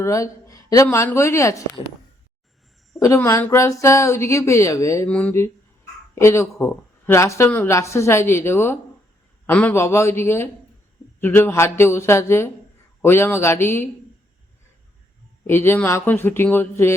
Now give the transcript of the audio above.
এটা মানগড়ি আছে, ওইটা মানকর রাস্তা ওইদিকেই পেয়ে যাবে মন্দির। এ দেখো রাস্তার সাইডে দেখো আমার বাবা ওইদিকে দুটো হাত দিয়ে বসে আছে। ওই যে আমার গাড়ি, এই যে মা এখন শুটিং করছে।